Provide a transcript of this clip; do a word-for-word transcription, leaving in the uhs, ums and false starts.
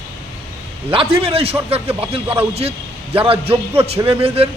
লাথি মেরে এই সরকারকে বাতিল করা উচিত, যারা যোগ্য ছেলে মেয়েদের।